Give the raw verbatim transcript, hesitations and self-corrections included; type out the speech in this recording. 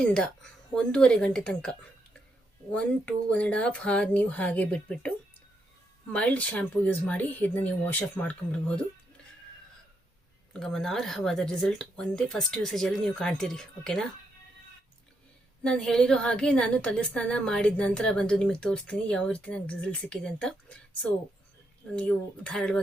ಇಂದ ಒಂದೂವರೆ ಗಂಟೆ ತನಕ, one to one and half hour ನೀವು ಹಾಗೆ ಬಿಟ್ಬಿಟ್ಟು mild shampoo use ಮಾಡಿ ಇದನ್ನ ನೀವು ವಾಶ್ ಆಫ್ ಮಾಡ್ಕೊಂಡ್ಬಿಡ್ಬೋದು. ಗಮನಾರ್ಹವಾದ ರಿಸಲ್ಟ್ ಒಂದೇ ಫಸ್ಟ್ ಯೂಸೇಜಲ್ಲಿ ನೀವು ಕಾಣ್ತೀರಿ, ಓಕೆನಾ? ನಾನು ಹೇಳಿರೋ ಹಾಗೆ ನಾನು ತಲೆ ಸ್ನಾನ ಮಾಡಿದ ನಂತರ ಬಂದು ನಿಮಗೆ ತೋರಿಸ್ತೀನಿ ಯಾವ ರೀತಿ ನಂಗೆ ರಿಸಲ್ಟ್ ಸಿಕ್ಕಿದೆ ಅಂತ. ಸೊ ನೀವು ಧಾರಾಳವಾಗಿ.